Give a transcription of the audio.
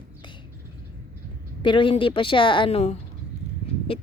Pero hindi pa siya ano.